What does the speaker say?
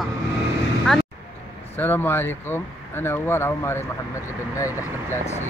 السلام عليكم، أنا هو العمري محمد البناي اللي خدمت لهذا السيد.